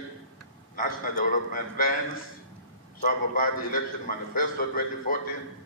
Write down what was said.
National Development Plans, SWAPO Party Election Manifesto 2014.